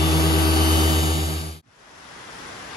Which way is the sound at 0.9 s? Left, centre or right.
Centre.